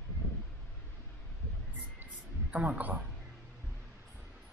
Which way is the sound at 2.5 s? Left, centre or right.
Right.